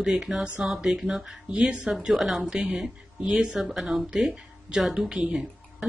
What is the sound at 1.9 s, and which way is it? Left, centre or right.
Speech, centre.